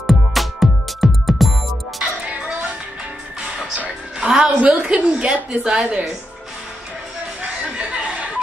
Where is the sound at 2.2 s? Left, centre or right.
Right.